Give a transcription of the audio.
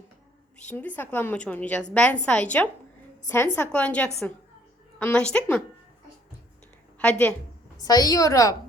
Şimdi saklambaç oynayacağız. Ben sayacağım. Sen saklanacaksın. Anlaştık mı? Hadi. Sayıyorum.